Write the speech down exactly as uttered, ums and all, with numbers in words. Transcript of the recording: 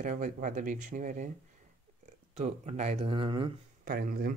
വധഭീഷണി വരെ ഉണ്ടായതെന്നാണ് പറയുന്നത്.